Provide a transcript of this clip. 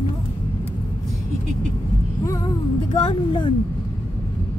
No? Oo, bigaan ulan.